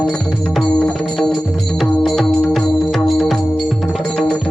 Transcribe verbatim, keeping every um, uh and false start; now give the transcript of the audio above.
(no speech)